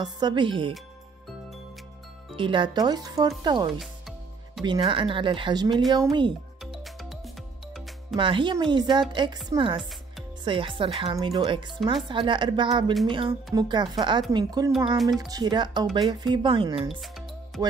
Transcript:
الخاصة به إلى Toys for Toys بناء على الحجم اليومي. ما هي ميزات إكسماس؟ سيحصل حاملو إكسماس على 4% مكافآت من كل معاملة شراء أو بيع في باينانس.